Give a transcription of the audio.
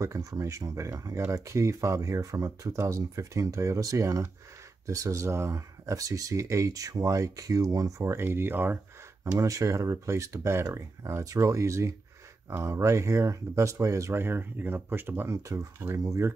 Quick informational video. I got a key fob here from a 2015 Toyota Sienna. This is FCC HYQ14ADR. I'm going to show you how to replace the battery. It's real easy. Right here, the best way is right here. You're going to push the button to remove your